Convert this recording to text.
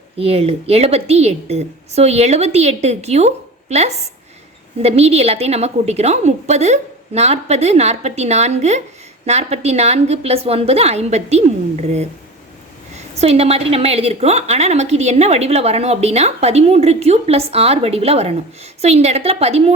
7, 78. So 78 Q plus இந்த மீதி எல்லாத்தையும் நம்ம கூட்டிக்கிறோம். 30, 40, 44, 44 ப்ளஸ் 9 53. ஸோ இந்த மாதிரி நம்ம எழுதியிருக்கிறோம். ஆனால் நமக்கு இது என்ன வடிவில் வரணும் அப்படின்னா 13 Q plus R வடிவில் வரணும். ஸோ இந்த இடத்துல 13.